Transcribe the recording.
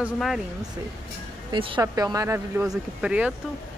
Azul marinho, não sei. Tem esse chapéu maravilhoso aqui preto.